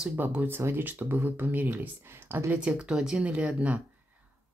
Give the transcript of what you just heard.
Судьба будет сводить, чтобы вы помирились. А для тех, кто один или одна,